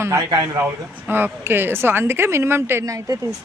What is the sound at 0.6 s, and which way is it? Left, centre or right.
A woman's voice, right.